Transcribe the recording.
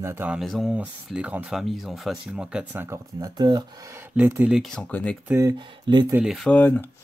À la maison, les grandes familles ont facilement 4-5 ordinateurs, les télés qui sont connectées, les téléphones.